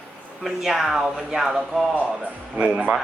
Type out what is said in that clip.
มันยาว มันยาวแล้วก็แบบ งุมปะ